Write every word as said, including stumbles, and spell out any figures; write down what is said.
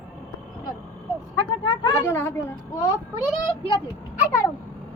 চলো। থাক, থাক, থাক, থাক। হাত দিও না, হাত দিও না। ও ঠিক আছে।